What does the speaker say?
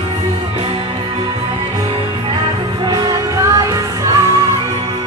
To end when you have a friend by your side.